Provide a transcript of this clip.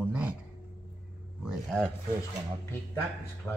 On that. Well, first one I picked up is close.